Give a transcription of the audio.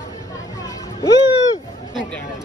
Woo!